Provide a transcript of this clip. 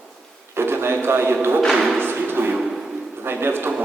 Людина, яка є доброю і світлою, знайде в тому.